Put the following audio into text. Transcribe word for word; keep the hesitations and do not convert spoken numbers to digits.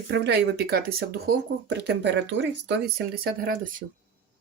Відправляю випікатися в духовку при температурі сто вісімдесят градусів.